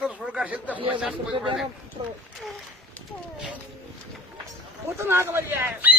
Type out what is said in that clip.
ಸುಡ್ಗಾಡ್ ಸಿದ್ಧ ಸ್ಮಶಾನಕ್ಕೆ ಹೋಗಿಬಿಡದೆ. ಭೂತನಾಗವಲ್ಲಿಯ.